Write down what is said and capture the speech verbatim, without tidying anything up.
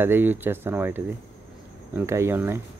అదే యూజ్ చేస్తాను వైట్ది. ఇంకా అవి ఉన్నాయి.